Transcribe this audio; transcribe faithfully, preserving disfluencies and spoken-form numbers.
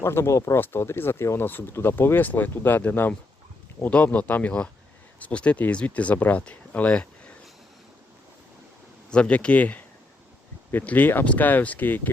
Можна було просто одрізати, і воно собі туди повисло, і туди, де нам удобно, там його спустити і звідти забрати. Але завдяки петлі Апскаївській.